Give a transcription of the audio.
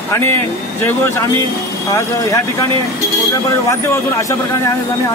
आणि जयघोष आम्ही आज ह्या ठिकाणी मोठ्या प्रकारे वाद्य वाजवून अशा प्रकारे आज आम्ही.